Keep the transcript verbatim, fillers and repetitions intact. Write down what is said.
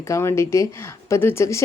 വേണ്ടിയിട്ട്. അപ്പോൾ ഇത് ഉച്ചയ്ക്ക്.